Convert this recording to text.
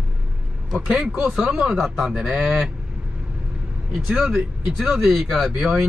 もう健康そのものだったんでね。一度でいいから病院。